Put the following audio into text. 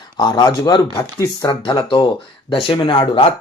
ఆ రాజుగారు భక్తి శ్రద్ధలతో దశమి నాడు రాత్రి.